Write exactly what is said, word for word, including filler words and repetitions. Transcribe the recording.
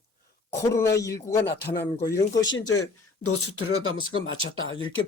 코로나십구가 나타나는 거, 이런 것이 이제 노스트라다무스가 맞췄다 이렇게.